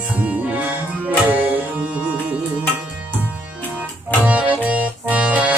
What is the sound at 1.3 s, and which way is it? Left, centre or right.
Tabla, right.